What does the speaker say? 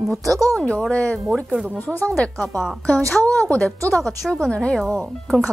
뭐 뜨거운 열에 머릿결 너무 손상될까 봐 그냥 샤워하고 냅두다가 출근을 해요. 그럼